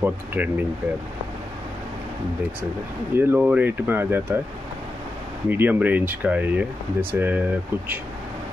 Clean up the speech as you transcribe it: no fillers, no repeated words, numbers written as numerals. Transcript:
बहुत ट्रेंडिंग पे है, देख सकते हैं। ये लो रेट में आ जाता है, मीडियम रेंज का है ये, जैसे कुछ।